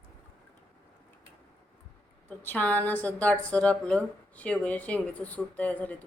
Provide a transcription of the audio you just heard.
तर छान असं दाटसर आपलं शेवग्याच्या शेंगेचं सूप तयार झाले.